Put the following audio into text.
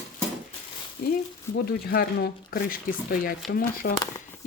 І будуть гарно кришки стоять, тому що.